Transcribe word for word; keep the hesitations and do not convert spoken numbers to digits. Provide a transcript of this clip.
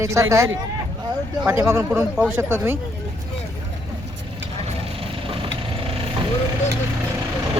एकसारखा आहे. पाठीमागून पुढून पाहू शकता तुम्ही.